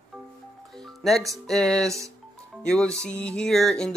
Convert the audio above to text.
Next is, you will see here in